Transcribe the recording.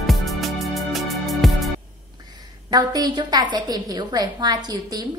Đầu tiên chúng ta sẽ tìm hiểu về hoa chiều tím.